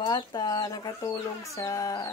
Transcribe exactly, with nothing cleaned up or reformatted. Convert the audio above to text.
Bata, nakatulog sa.